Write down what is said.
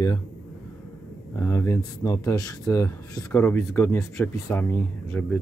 Więc no też chcę wszystko robić zgodnie z przepisami, żeby